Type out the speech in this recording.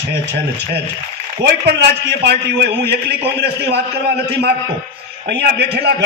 છે, છે ને છે જ. કોઈ પણ રાજકીય પાર્ટી હોય, હું એકલી કોંગ્રેસની વાત કરવા નથી માંગતો. અહીંયા બેઠેલા.